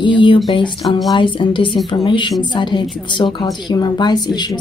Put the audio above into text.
EU, based on lies and disinformation, cited so-called human rights issues.